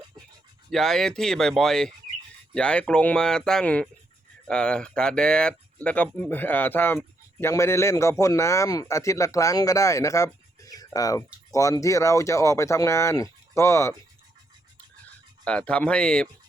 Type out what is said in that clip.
ย้ายที่บ่อยๆ ย้ายกรงมาตั้ง กาแดดแล้วก็ ถ้ายังไม่ได้เล่นก็พ่นน้ำอาทิตย์ละครั้งก็ได้นะครับ ก่อนที่เราจะออกไปทำงานก็ ทำให้